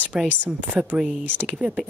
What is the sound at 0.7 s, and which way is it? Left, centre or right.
Speech, centre.